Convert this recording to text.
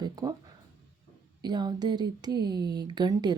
ಬೇಕು, ಯಾವುದೇ ರೀತಿ ಗಂಟಿರಬಾರ್ದು.